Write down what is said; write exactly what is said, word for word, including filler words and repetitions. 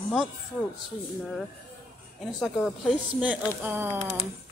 Monk fruit sweetener, and it's like a replacement of um.